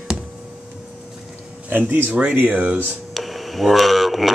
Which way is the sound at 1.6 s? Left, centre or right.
Right.